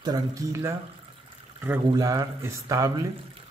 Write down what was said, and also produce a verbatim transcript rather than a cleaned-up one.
Tranquila, regular, estable.